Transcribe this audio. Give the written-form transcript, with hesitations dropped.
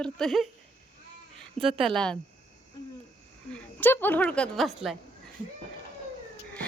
करतोय जत्याला चप्पल हुडकत बसलाय.